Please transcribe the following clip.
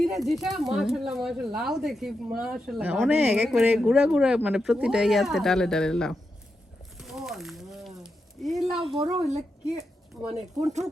দিশা, মাশাআল্লাহ মাশাআল্লাহ, লাউ দেখি মাশাআল্লাহ। অনেক একবারে গুড়া গুড়া, মানে প্রতিটা ইয়াতে ডালে ডালে লাউ। ও আল্লাহ, এই লাউ বড় হইলে কি মানে কন্ট্রোল।